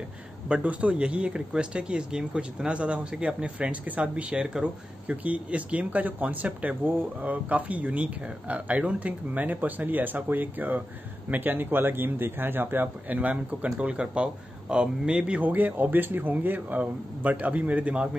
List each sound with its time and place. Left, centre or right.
0.5 s a man's voice: centre